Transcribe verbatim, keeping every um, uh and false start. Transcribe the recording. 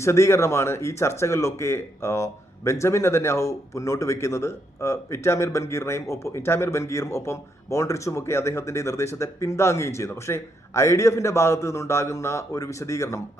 വിശദീകരണമാണ് ഈ ചർച്ചകളിലൊക്കെ ആ, ബെഞ്ചമിൻ നെതന്യാഹു മുന്നോട്ട് വെക്കുന്നത്. ആ, ഇറ്റാമർ ബെൻഗീറിനെയും ഒപ്പം ഇറ്റാമർ ബെൻഗീറും ഒപ്പം മോൺട്രിച്ചും ഒക്കെ അദ്ദേഹത്തിന്റെ നിർദ്ദേശത്തെ പിന്താങ്ങുകയും ചെയ്യുന്നു. പക്ഷേ I D എഫിന്റെ ഭാഗത്ത് നിന്നുണ്ടാകുന്ന ഒരു വിശദീകരണം.